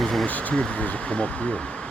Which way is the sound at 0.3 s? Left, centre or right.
Left.